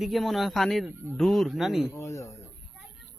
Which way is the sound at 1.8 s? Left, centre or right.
Left.